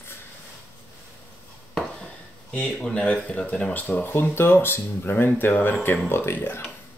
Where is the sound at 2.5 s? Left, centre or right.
Centre.